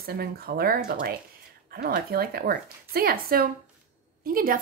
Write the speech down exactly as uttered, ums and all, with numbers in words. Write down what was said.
Persimmon color, but like, I don't know, I feel like that worked. So yeah, so you can definitely